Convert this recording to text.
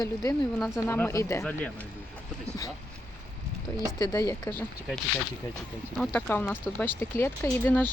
Людиною вона за нами йде. За Леною дуже. Ходи сюди. То їсти дає, каже. Чекай, чекай, чекай, чекай, чекай. От така у нас тут, бачите, клітка єдина.